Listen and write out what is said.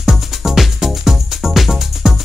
(no speech)